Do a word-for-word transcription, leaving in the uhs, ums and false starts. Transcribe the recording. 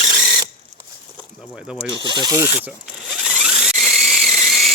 Давай, давай, Юрко, в тебе получится.